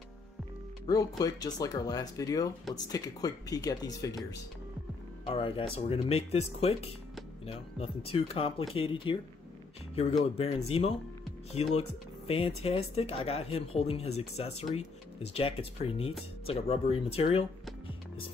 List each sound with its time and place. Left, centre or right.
0.8 s speech: centre
5.2 s speech: left
12.3 s speech: left